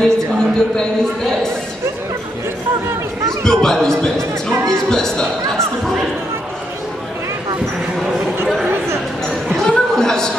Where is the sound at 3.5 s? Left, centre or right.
Centre.